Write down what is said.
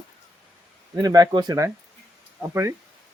ഇതിന് ബാക്ക് വശം ഇടാൻ. അപ്പോഴേ.